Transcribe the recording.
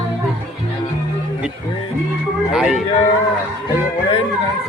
Air. Air oren dengan.